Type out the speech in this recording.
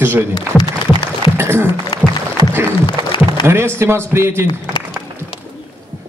Достижений. Restimas prieteni.